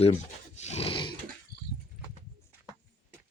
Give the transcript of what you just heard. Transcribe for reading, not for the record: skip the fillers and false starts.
Dem.